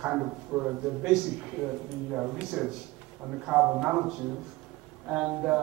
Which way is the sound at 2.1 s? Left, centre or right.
Centre.